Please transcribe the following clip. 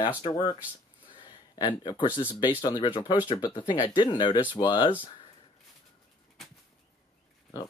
Masterworks. And, of course, this is based on the original poster, but the thing I didn't notice was... Oh,